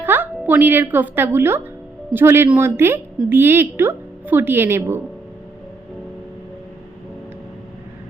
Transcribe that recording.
পনিরের কোফতাগুলো ঝোলের মধ্যে দিয়ে একটু ফুটিয়ে নেব।